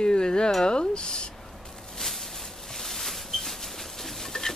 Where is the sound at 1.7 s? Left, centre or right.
Centre.